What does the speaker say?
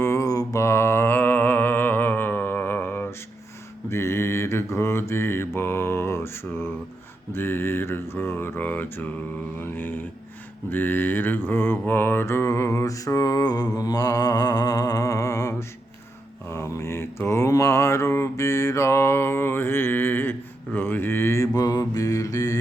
বাস। দীর্ঘ দিবস দীর্ঘ রজনী দীর্ঘ বরষ মাস, আমি তোমার বিরহে রহিব বিলীন।